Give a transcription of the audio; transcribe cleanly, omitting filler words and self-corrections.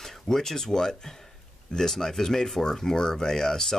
Which is what this knife is made for, more of a